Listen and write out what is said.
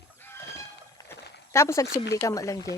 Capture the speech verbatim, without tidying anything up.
Tapos agsubli ka mo lang dyan.